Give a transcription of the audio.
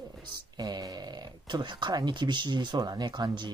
ちょっとかなり厳しそうなね、感じ。